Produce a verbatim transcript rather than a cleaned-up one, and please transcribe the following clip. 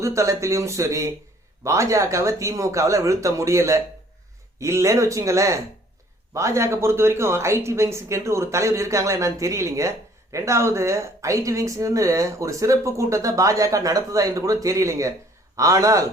தளத்திலையும் சரி பாஜகவை திமுகவில் வீழ்த்த முடியல. இல்லைன்னு வச்சுங்களேன், பாஜக பொறுத்த வரைக்கும் ஐடி விங்ஸுக்கு என்று ஒரு தலைவர் இருக்காங்களா என்னன்னு தெரியலைங்க. ரெண்டாவது, ஐடி விங்ஸ்ன்னு ஒரு சிறப்பு கூட்டத்தை பாஜக நடத்துதா என்று கூட தெரியலைங்க. ஆனால்.